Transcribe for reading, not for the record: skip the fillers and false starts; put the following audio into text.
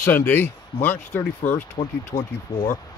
Sunday, March 31st, 2024.